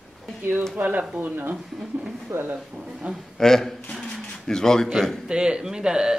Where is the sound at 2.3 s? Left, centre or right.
Right.